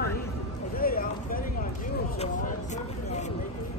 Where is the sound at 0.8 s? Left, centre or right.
Left.